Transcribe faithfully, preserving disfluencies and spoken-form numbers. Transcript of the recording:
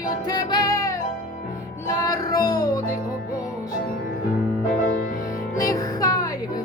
Тебе, народи, о Боже, нехай.